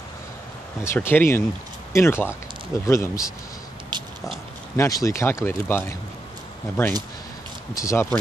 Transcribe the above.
My circadian inner clock of rhythms, naturally calculated by my brain, which is operating.